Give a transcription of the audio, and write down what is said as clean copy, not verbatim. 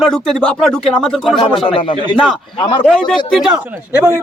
ঢুকতে দিব, আপনারা ঢুকেন, আমাদের কোনো সমস্যা নাই। না, এই ব্যক্তিটা এবং।